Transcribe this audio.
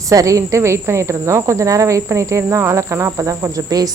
சரின்ட்டு வெயிட் பண்ணிகிட்டு இருந்தோம். கொஞ்சம் நேரம் வெயிட் பண்ணிகிட்டே இருந்தோம். ஆளக்கானா அப்போ தான் கொஞ்சம் பேசி.